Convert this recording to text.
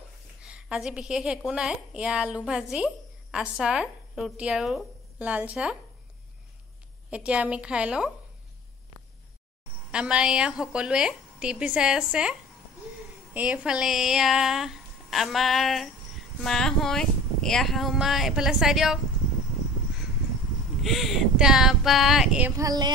আজি বিশেষ একো নাই, এয়া আলু ভাজি, আচাৰ, ৰুটি আৰু লাল চাহ। এতিয়া আমি খাই লওঁ। আমাৰ এয়া সকলোৱে টিভি চাই আছে। এইফালে এয়া আমাৰ মা হয়, এয়া শাহুমা, এইফালে চাই দিয়ক। তাৰপৰা এইফালে।